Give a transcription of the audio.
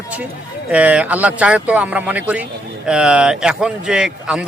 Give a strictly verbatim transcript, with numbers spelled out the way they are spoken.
আল্লাহ চাহে তো আমরা মনে করি এখন যে আন্দোলন।